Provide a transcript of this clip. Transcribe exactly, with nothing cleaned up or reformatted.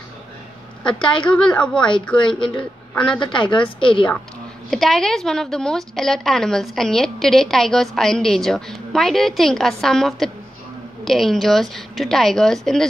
A tiger will avoid going into another tiger's area. The tiger is one of the most alert animals, and yet today tigers are in danger. Why do you think are some of the dangers to tigers in the